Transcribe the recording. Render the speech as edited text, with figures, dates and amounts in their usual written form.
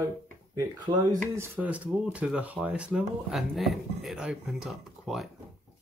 It closes first of all to the highest level, and then it opens up quite.